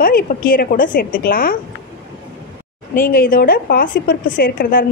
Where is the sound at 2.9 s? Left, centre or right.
Left.